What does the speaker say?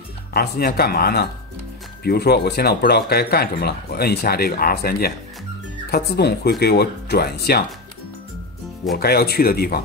R3 键干嘛呢？比如说我现在我不知道该干什么了，我摁一下这个 R3 键，它自动会给我转向我该要去的地方。